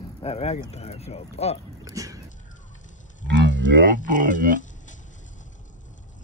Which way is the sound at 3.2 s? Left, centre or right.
Right.